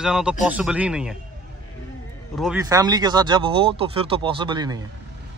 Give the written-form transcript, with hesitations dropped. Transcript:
जाना तो पॉसिबल ही नहीं है, और वो भी फैमिली के साथ जब हो तो फिर तो पॉसिबल ही नहीं है।